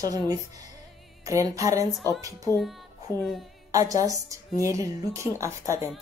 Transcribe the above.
Children with grandparents or people who are just merely looking after them.